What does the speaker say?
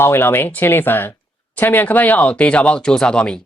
ပါဝင်လာမယ့်ချင်းလေးဖန်ချန်ပီယံခါးပတ်ရအောင်သေချာပေါက်ကြိုးစားသွားမည်။